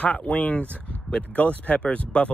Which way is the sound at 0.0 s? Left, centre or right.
Left.